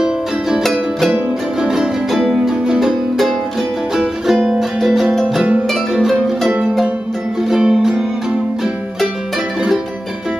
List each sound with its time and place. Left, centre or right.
0.6 s music: centre
1.1 s music: centre
3.9 s music: centre
7.4 s music: centre